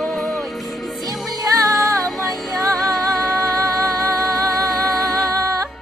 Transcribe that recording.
Земля моя.